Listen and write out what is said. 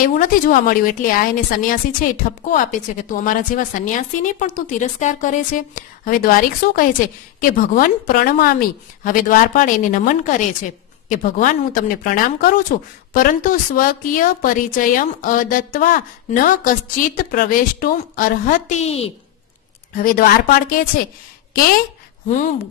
એવું નથી જોવા મળ્યું. એટલે આ એને સંન્યાસી છે એ ઠપકો આપે છે કે તું અમારા જેવા સંન્યાસીને પણ તું તિરસ્કાર કરે છે. હવે દ્વારિક શું કહે છે કે ભગવાન પ્રણમામી. હવે દ્વારપાળ એને નમન કરે છે કે ભગવાન, હું તમને પ્રણામ કરું છું, પરંતુ સ્વકીય પરિચયમ અદત્વા ન કશ્ચિત પ્રવેષ્ટુમ અર્હતિ. હવે દ્વારપાળ કહે છે કે હું